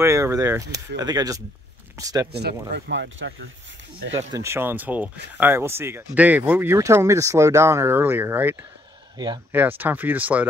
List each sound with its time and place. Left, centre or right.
0.0 s speech: centre
2.7 s speech: right
4.1 s speech: centre